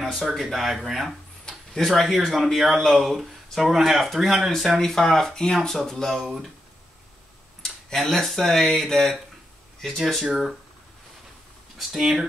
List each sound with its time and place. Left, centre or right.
0.0 s speech: centre
7.6 s speech: centre
10.2 s speech: centre
11.9 s speech: centre